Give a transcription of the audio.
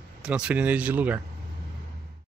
Transferindo eles de lugar.